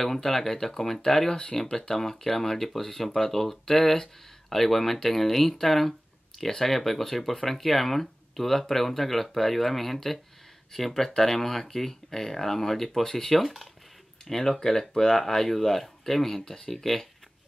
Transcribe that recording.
Pregunta en la cajita de comentarios. Siempre estamos aquí a la mejor disposición para todos ustedes. Al igualmente en el Instagram, que ya saben que pueden conseguir por Frankie Armor. Dudas, preguntas que los pueda ayudar, mi gente. Siempre estaremos aquí a la mejor disposición en lo que les pueda ayudar. Ok, mi gente, así que.